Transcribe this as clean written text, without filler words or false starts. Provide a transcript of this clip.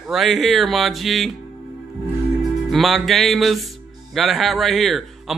Right here, my G. My gamers. Got a hat right here. I'm